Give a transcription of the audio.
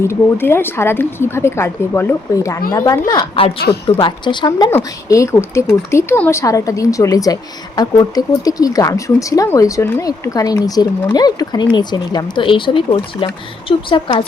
বৌদিরা সারাদিন কীভাবে কাটবে বলো? ওই রান্না বান্না আর ছোট্ট বাচ্চা সামলানো, এই করতে করতেই তো আমার সারাটা দিন চলে যায়। আর করতে করতে কি গান শুনছিলাম, ওই জন্য একটুখানি নিজের মনে একটুখানি নেচে নিলাম। তো এইসবই করছিলাম, চুপচাপ কাজ।